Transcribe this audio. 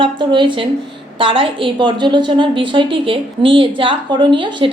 প্রাপ্ত রয়েছেন, তারাই এই পর্যালোচনার বিষয়টিকে নিয়ে যা করণীয় সেটা।